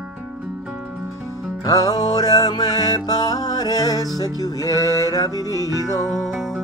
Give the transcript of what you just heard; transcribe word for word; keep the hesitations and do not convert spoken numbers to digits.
Ahora me parece que hubiera vivido.